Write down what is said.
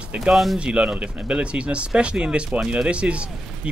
The guns, you learn all the different abilities, and especially in this one, you know, this is, you